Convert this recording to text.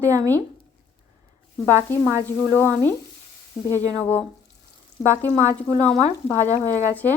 আমি বাকি মাছগুলো আমি ভেজে নেব। বাকি মাছগুলো আমার ভাজা হয়ে গেছে।